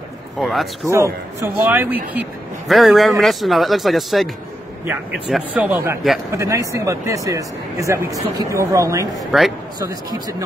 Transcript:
Oh, that's cool. So why we keep... Very reminiscent of it. Looks like a SIG. Yeah, it's so well done. Yeah. But the nice thing about this is that we still keep the overall length. Right. So this keeps it.